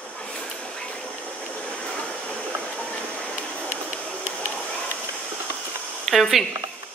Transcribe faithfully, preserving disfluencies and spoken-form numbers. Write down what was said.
En fin.